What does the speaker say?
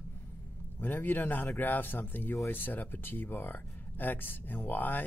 Whenever you don't know how to graph something, you always set up a T-bar. X and Y.